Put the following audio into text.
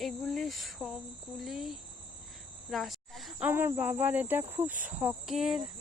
এগুলি সবগুলি আমার বাবার এটা খুব শখের।